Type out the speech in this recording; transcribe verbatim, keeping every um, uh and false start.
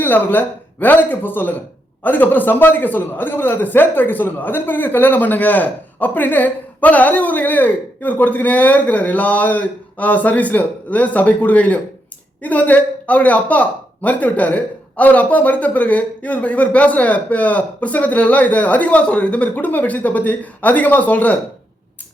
அவர்களை வேலைக்கு போக சொல்லுங்க, அதுக்கப்புறம் சம்பாதிக்க சொல்லுங்க, அதுக்கப்புறம் அதை சேர்த்து வைக்க சொல்லுங்க, அதன் பிறகு கல்யாணம் பண்ணுங்க அப்படின்னு பல அறிவுரைகளை இவர் கொடுத்துக்கினே இருக்கிறார் எல்லா சர்வீஸ்லையும், சபை கூடுகையிலையும். இது வந்து அவருடைய அப்பா மரித்து விட்டார். அவர் அப்பா மரித்த பிறகு இவர் இவர் பேசுகிற பிரசங்கத்துல எல்லாம் இதை அதிகமாக சொல்றாரு. இந்த மாதிரி குடும்ப விஷயத்தை பற்றி அதிகமாக சொல்றாரு.